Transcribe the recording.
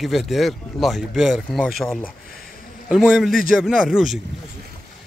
كيفاه داير، الله يبارك ما شاء الله. المهم اللي جابنا الروجي.